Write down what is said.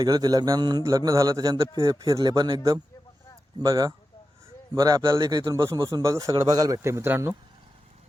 गेले ते लग्न लग्न झालं, त्याच्यानंतर फिरले पण एकदम. बघा बरं, आपल्याला इकडे इथून बसून बसून सगळं बघायला भेटते मित्रांनो.